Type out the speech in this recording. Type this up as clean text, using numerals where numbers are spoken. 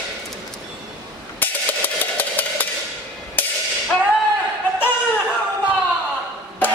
哎，等候吧。